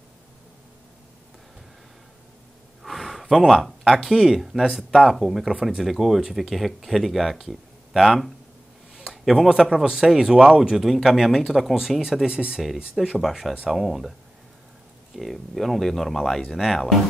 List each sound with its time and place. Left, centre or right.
2.8 s speech: centre
15.1 s speech: centre